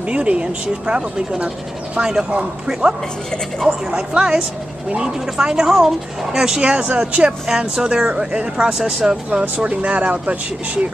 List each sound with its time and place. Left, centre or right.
0.1 s speech: right
2.0 s speech: centre
3.9 s speech: right
7.4 s speech: centre
8.7 s speech: centre
9.4 s speech: right